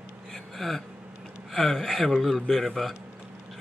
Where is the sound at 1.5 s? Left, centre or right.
Centre.